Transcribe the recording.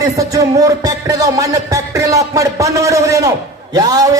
ಸಚಿವ ಮೂರು ಫ್ಯಾಕ್ಟ್ರಿ ಅದಾವ, ಮೊನ್ನೆ ಫ್ಯಾಕ್ಟ್ರಿ ಲಾಕ್ ಮಾಡಿ ಬಂದ್ ಮಾಡೋದೇನೋ ಯಾವ.